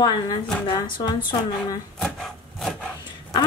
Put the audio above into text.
啊，是的，算算了嘛。